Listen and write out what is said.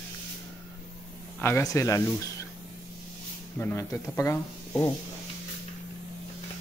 Hágase la luz. Bueno, esto está apagado. Oh.